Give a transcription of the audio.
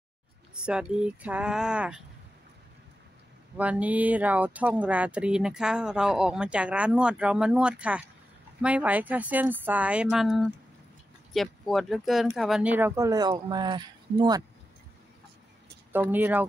สวัสดีค่ะ วันนี้เราท่องราตรีนะคะ เราออกมาจากร้านนวดเรามานวดค่ะ ไม่ไหวค่ะเส้นสายมันเจ็บปวดเหลือเกินค่ะ วันนี้เราก็เลยออกมานวด ตรงนี้เรา